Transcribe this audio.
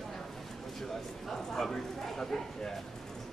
What's your last name? Hubbard. Hubbard? Yeah.